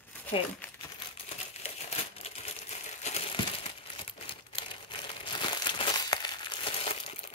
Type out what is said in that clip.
Okay.